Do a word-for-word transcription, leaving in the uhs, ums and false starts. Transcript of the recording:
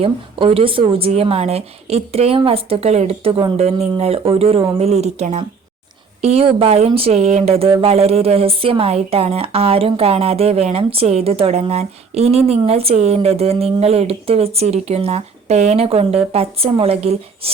ഒരു സൂചിയുമാണ്. ഇത്രയും വസ്തുക്കൾ എടുത്തുകൊണ്ട് നിങ്ങൾ ഒരു റൂമിൽ ഇരിക്കണം. ഈ ഉപായം ചെയ്യേണ്ടത് വളരെ രഹസ്യമായിട്ടാണ്. ആരും കാണാതെ വേണം ചെയ്തു തുടങ്ങാൻ. ഇനി നിങ്ങൾ ചെയ്യേണ്ടത്, നിങ്ങൾ എടുത്തു വെച്ചിരിക്കുന്ന പേന കൊണ്ട് പച്ചമുളകിൽ.